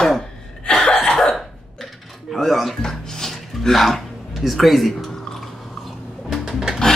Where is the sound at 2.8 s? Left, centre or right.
Centre.